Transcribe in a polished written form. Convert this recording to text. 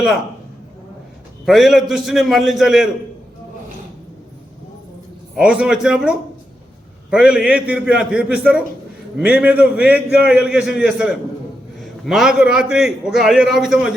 ప్రజల దృష్టిని మళ్లించలేరు. అవసరం వచ్చినప్పుడు ప్రజలు ఏ తీర్పు తీర్పిస్తారు. మేమేదో వేగ్గా ఎలిగేషన్ చేస్తలేము. మాకు రాత్రి ఒక అయ్యర్ ఆఫీసర్.